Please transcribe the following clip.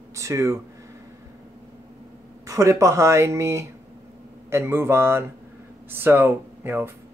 To put it behind me and move on. So, you know,